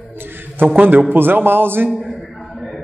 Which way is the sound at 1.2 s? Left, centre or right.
Right.